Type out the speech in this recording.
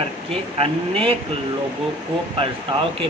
करके अनेक लोगों को प्रस्ताव के।